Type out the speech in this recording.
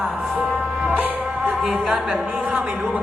เหตุการณ์แบบนี้ข้าไม่รู้มา